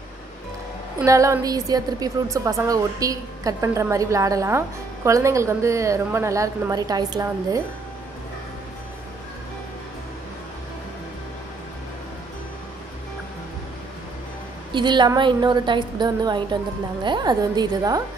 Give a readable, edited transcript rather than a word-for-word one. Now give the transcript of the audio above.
இதனால் வந்து ஈஸியாக திருப்பி ஃப்ரூட்ஸு பசங்க ஒட்டி கட் பண்ணுற மாதிரி விளையாடலாம். குழந்தைங்களுக்கு வந்து ரொம்ப நல்லாயிருக்கு இந்த மாதிரி டாய்ஸ்லாம் வந்து. இது இல்லாமல் இன்னொரு டாய்ஸ் கூட வந்து வாங்கிட்டு வந்திருந்தாங்க. அது வந்து இதுதான்.